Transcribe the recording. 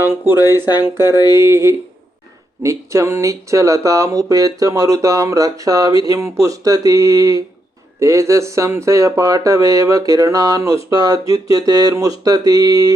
అంకురై శంకరైః. నిత్యం నిత్యలతాముపేత్య మరుతాం రక్షావిధిం పుష్టతి. తేజస్సంశయపాటవేవ కిరణాన్నుష్టాద్యుచ్యతేర్ముష్టతి.